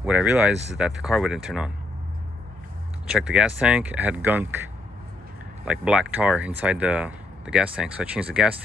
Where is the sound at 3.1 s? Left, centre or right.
Centre.